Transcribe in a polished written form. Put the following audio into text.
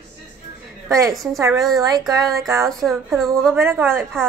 But since I really like garlic, I also put a little bit of garlic powder.